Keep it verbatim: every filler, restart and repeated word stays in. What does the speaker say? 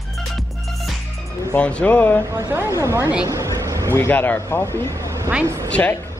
Bonjour. Bonjour and good morning. We got our coffee. Mine's check.